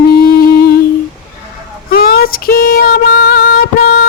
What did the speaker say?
আজকে আমার।